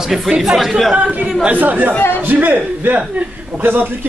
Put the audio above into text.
Parce qu'il faut Viens. Aïssa, viens. JB, viens. On présente l'équipe.